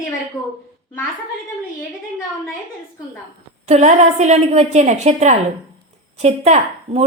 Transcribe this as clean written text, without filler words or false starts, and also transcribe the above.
వరకు మాస ఫలితములు ఏ విధంగా ఉన్నాయో తెలుసుకుందాం. తులారాశిలోనికి వచ్చే నక్షత్రాలు: చిత్త 3.